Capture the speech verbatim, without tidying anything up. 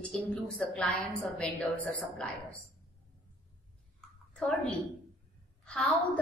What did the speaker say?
Which includes the clients or vendors or suppliers. Thirdly, how the